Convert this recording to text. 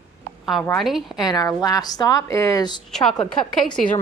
Alrighty, and our last stop is chocolate cupcakes. These are